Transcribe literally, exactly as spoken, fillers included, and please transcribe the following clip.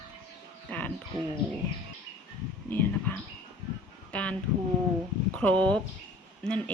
กานพลู นี่นะคะ กานพลูโคลฟ นั่นเอง